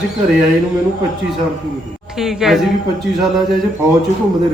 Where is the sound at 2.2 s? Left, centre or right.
Centre.